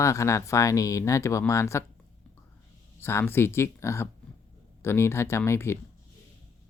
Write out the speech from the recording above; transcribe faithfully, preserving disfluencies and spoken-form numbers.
ว่าขนาดไฟล์นี่น่าจะประมาณสัก สามสี่ จิกนะครับ ตัวนี้ถ้าจำไม่ผิด